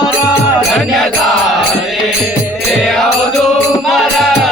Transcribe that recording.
धन्य झाले ते औदुंबर.